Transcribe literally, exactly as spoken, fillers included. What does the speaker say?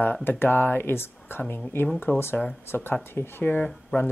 Uh, the guy is coming even closer, so cut here, run.